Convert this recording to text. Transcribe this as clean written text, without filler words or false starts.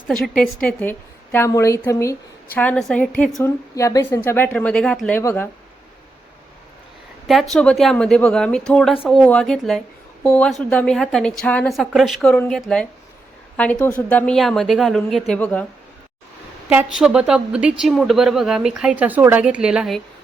तशी टेस्ट येते. त्यामुळे इथं मी छान असं हे ठेचून या बेसनच्या बॅटरमध्ये घातलं आहे बघा. त्याचसोबत यामध्ये बघा मी थोडासा ओवा घेतला आहे. ओवासुद्धा मी हाताने छान असा क्रश करून घेतला आहे आणि तोसुद्धा मी यामध्ये घालून घेते बघा. त्याचसोबत अगदी चिमूटभर बघा मी खायचा सोडा घेतलेला आहे.